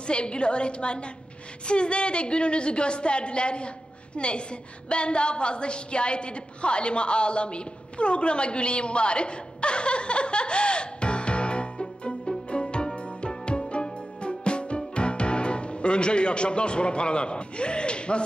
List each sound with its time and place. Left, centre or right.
0.0 s a woman's voice: left
12.4 s music: left
15.0 s speech: left